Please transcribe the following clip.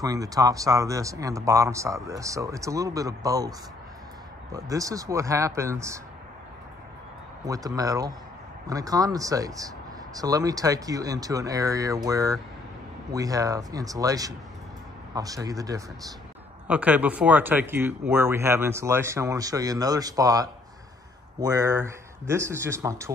Between the top side of this and the bottom side of this. So it's a little bit of both. But this is what happens with the metal when it condensates. So let me take you into an area where we have insulation. I'll show you the difference. Okay, before I take you where we have insulation, I want to show you another spot where this is just my tool.